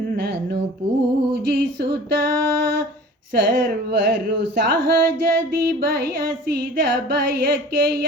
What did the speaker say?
ನಿನ್ನನು ಪೂಜಿಸುತ್ತ ಸರ್ವರು ಸಹಜದಿ ಬಯಸಿದ ಬಯಕೆಯ.